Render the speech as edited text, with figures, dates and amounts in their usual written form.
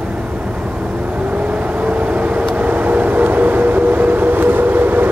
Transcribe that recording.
(no speech)